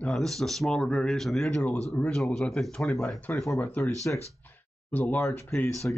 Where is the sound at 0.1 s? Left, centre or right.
Centre.